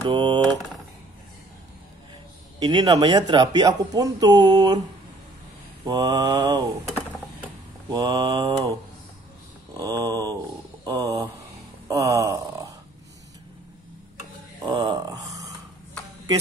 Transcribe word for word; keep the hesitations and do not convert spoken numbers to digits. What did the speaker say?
Dok. Ini namanya terapi akupuntur. Wow. Wow. Oh, oh, oh. Oh.